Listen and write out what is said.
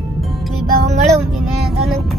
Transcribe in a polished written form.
വിഭവങ്ങളും പിന്നെ എന്താ.